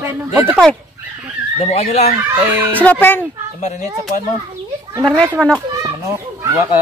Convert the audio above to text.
Ito pa eh. Damuan nyo lang. Kay Slopen. I-marinate sa kuan mo. I-marinate sa manok. Manok. Dua ka.